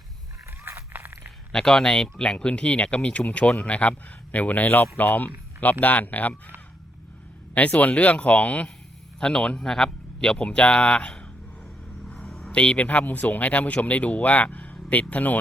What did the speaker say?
แล้วก็ในแหล่งพื้นที่เนี่ยก็มีชุมชนนะครับในรอบล้อมรอบด้านนะครับ ในส่วนเรื่องของ ถนนนะครับ เดี๋ยวผมจะ ตีเป็นภาพมุมสูงให้ท่านผู้ชมได้ดูว่าติดถนน